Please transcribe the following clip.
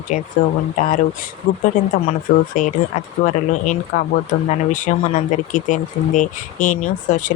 చేస్తూ ఉంటారు. గుప్పెడంత మనసు సీరియల్ అతి త్వరలో ఎండ్ కాబోతుందన్న విషయం మనందరికీ తెలిసిందే. ఈ న్యూస్ సోషల్.